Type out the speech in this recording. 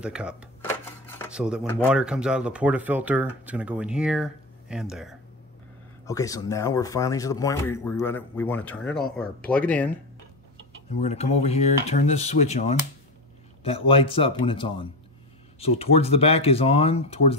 The cup, so that when water comes out of the portafilter, it's going to go in here and there. Okay, so now we're finally to the point where we want to turn it on or plug it in, and we're going to come over here, turn this switch on. That lights up when it's on. So towards the back is on, towards